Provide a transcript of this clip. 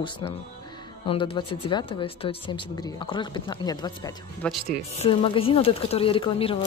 Вкусным. Он до 29-го и стоит 70 гривен. А кролик 15, нет, 25, 24. С магазина, вот этот, который я рекламировала.